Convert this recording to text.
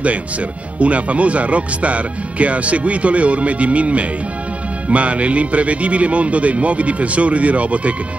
Dancer, una famosa rockstar che ha seguito le orme di Minmay. Ma nell'imprevedibile mondo dei nuovi difensori di Robotech,